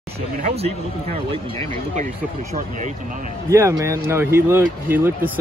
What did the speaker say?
I mean, how was he even looking kind of late in the game? He looked like he was still pretty sharp in the 8th and 9th. Yeah, man. No, he looked the